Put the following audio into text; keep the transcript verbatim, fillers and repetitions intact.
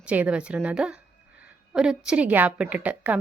ചെയ്ത് വെച്ചിരുന്നത്. ഒരു ഇച്ചിരി ഗ്യാപ്പ് ഇട്ടിട്ട്.